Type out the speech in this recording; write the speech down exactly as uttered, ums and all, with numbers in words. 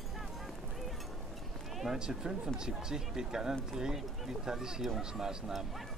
neunzehnhundertfünfundsiebzig begannen die Revitalisierungsmaßnahmen.